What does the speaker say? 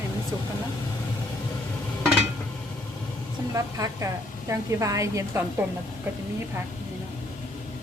ให้มันสุกกันเนาะ สำหรับผักกะอย่างที่ว่าให้เห็นตอนต้นนะก็จะมีผักนี่เนาะ